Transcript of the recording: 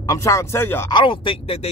I'm trying to tell y'all, I don't think that they